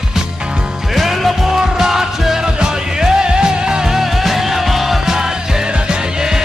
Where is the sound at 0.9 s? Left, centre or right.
Centre.